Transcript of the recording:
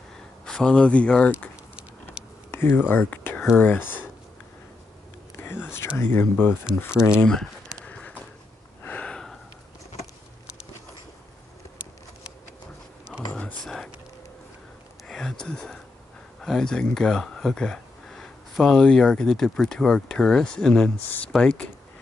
Follow the arc to Arcturus. Okay, let's try to get them both in frame. Hold on a sec. Yeah, it's as high as I can go. Okay. Follow the arc of the Dipper to Arcturus and then spike.